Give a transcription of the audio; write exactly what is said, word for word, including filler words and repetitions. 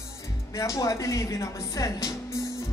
Me a boy believe in myself.